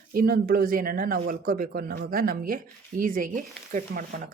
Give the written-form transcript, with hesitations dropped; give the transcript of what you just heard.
ಇನ್ನೊಂದು ಬ್ಲೌಸ್ ಏನನ್ನ ನಾವು ಹೊಲ್ಕೋಬೇಕು ಅನ್ನೋವಾಗ ನಮಗೆ ಈಸಿಯಾಗಿ ಕಟ್ ಮಾಡ್ಕೊಳಕ್ಕೆ.